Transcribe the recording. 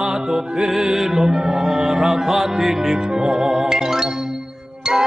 Το θέλω τώρα θα τυλιχτώ.